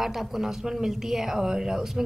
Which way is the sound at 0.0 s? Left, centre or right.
Centre.